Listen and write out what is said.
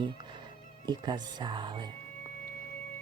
І казали.